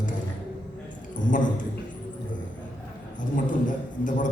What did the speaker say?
ரொம்ப நன்றி. அது மட்டும் இல்லை, இந்த படத்தை.